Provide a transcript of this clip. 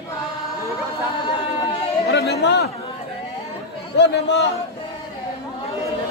अरे नेमा, ओ नेमा।